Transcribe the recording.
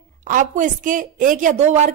आपको इसके एक या दो बार।